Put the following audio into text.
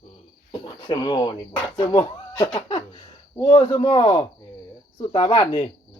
เสื้อหม้อนี่บ่ เสื้อหม้อ โอ้ เสื้อหม้อ เออ สูตรตาบ้านนี่